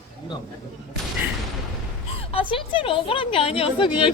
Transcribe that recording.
아, 실제로 억울한 게 아니었어. 그냥.